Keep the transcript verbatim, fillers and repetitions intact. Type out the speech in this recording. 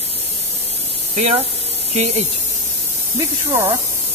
Here, K eight. Make sure.